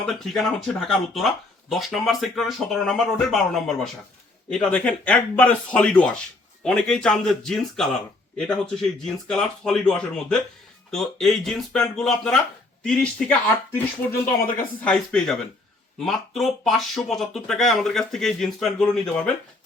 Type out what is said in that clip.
আমাদের ঠিকানা হচ্ছে ঢাকার উত্তরা 10 নম্বর সেক্টরের 17 নম্বর রোডের 12 নম্বর বাসা। এটা দেখেন একবারে সলিড ওয়াশ। অনেকেই চান যে জিন্স কালার, এটা হচ্ছে সেই jeans colour solid ওয়াশের মধ্যে। তো এই জিন্স প্যান্ট গুলো আপনারা 30 থেকে 38 পর্যন্ত আমাদের কাছে সাইজ পেয়ে যাবেন। মাত্র 575 টাকায় আমাদের কাছ থেকে এই জিন্স প্যান্ট গুলো নিতে পারবেন।